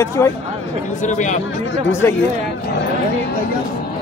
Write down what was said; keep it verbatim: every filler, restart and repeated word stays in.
की भाई? दूसरे भी आप दूसरे की है।